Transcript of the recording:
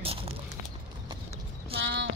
Wow.